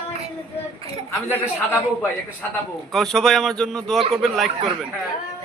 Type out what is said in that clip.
আমি যে একটা সাদা বউ পাই, একটা সাদা বউ। সবাই আমার জন্য দোয়া করবেন, লাইক করবেন।